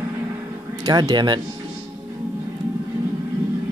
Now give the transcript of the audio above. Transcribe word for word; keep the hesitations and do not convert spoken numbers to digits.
God damn it.